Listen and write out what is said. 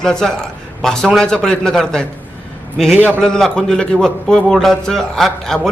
असल्याचा भासवण्याचा प्रयत्न करतायत. मी हे आपल्याला दाखवून दिलं की वक्फ बोर्डाचं ॲक्ट.